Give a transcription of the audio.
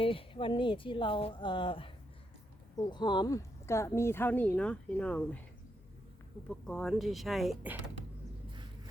วันนี้ที่เรา ปลูกหอมก็มีเท่านี้เนาะพี่น้อง อุปกรณ์ที่ใช้